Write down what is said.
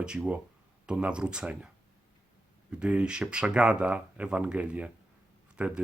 Prowadziło do nawrócenia. Gdy się przegada Ewangelię, wtedy